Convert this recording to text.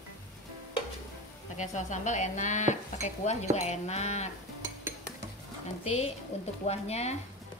Pakai saus sambal enak, pakai kuah juga enak. Nanti untuk kuahnya